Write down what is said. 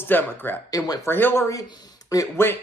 Democrat. It went for Hillary. It went